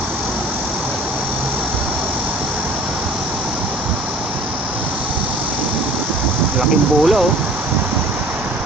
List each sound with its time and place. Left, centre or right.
6.6 s speech: centre